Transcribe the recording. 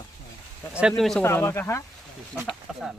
साहेब, तुम्ही समोर आवा का हा? असा आला.